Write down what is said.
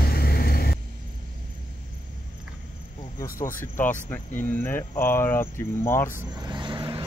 Օգոստոսի 19-ն է, Արարատի մարզ։